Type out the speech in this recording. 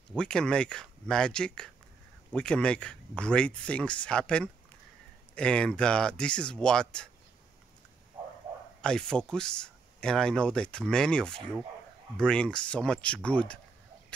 We can make magic. We can make great things happen. And this is what I focus. And I know that many of you bring so much good.